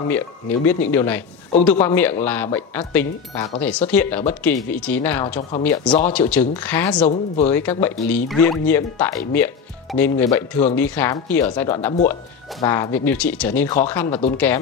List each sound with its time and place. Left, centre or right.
0.1 s speech: centre
7.0 s speech: left
7.8 s speech: centre